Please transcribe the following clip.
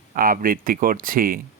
আবৃত্তি করছি।